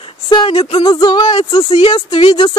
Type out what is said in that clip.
Саня, это называется съезд в виде.